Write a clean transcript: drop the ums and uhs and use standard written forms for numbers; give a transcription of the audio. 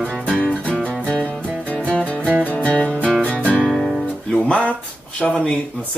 לעומת, עכשיו אני אנסה.